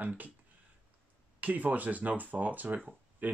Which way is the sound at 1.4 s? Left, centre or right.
Right.